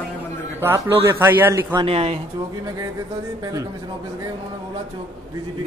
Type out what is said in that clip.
मंदिर के तो आप लोग FIR लिखवाने आए हैं? चौकी में गए थे तो जी पहले कमिश्नर ऑफिस गए, उन्होंने बोला चौक DGP।